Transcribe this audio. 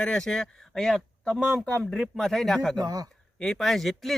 કરે છે. અહીંયા તમામ કામ ડ્રીપમાં થઈને આખા ગામ. એ પાસે જેટલી.